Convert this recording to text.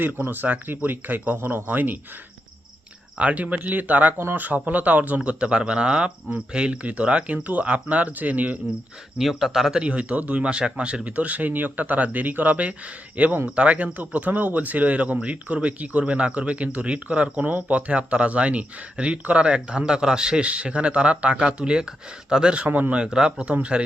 কোনো চাকরি পরীক্ষায় কখনো হয়নি। আলটিমেটলি তারা কোনো সফলতা অর্জন করতে পারবে না ফেইলকৃতরা। কিন্তু আপনার যে নিয়োগটা তাড়াতাড়ি হইতো 2 মাস 1 মাসের ভিতর, সেই নিয়োগটা তারা দেরি করাবে। এবং তারা কিন্তু প্রথমেও বলছিল এরকম রিট করবে, কি করবে না করবে, কিন্তু রিট করার কোনো পথে আর তারা যায়নি। রিট করার এক ধান্দা করা শেষ। সেখানে তারা টাকা তুলে তাদের সমন্বয়করা প্রথম সারি।